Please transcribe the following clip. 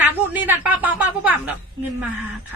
นู่นนี่นั่นปั๊บปั๊บปั๊บปั๊บแล้วเงินมาหาค่ะ